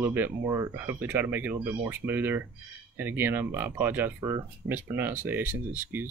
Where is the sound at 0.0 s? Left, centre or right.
Right.